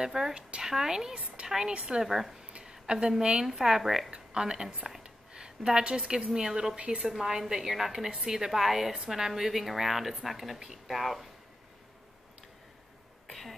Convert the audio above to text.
Sliver, tiny, tiny sliver of the main fabric on the inside. That just gives me a little peace of mind that you're not going to see the bias when I'm moving around. It's not going to peek out. Okay.